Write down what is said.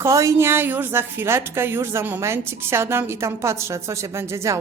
Spokojnie, już za chwileczkę, już za momencik siadam i tam patrzę, co się będzie działo.